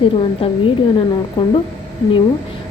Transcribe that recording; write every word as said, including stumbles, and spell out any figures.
ಇರುವಂಥ ವೀಡಿಯೋನ ನೋಡಿಕೊಂಡು ನೀವು.